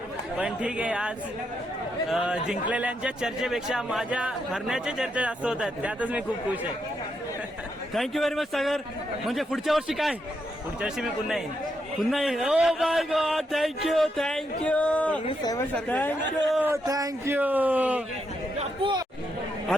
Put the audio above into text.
पण ठीक आहे, आज जिंकलेल्यांच्या चर्चेपेक्षा माझ्या हरण्याच्या चर्चा जास्त होत आहेत, त्यातच मी खूप खुश आहे. Thank you very much, Sagar. म्हणजे पुढच्या वर्षी काय? पुढच्या वर्षी मी पुन्हा येईन. पुन्हा येईल. Oh my God, thank you, thank you, thank you, thank you.